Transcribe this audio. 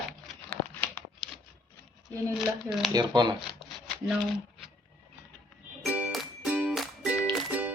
ಏನಿಲ್ಲ ಹೇಳು. Earphone. No.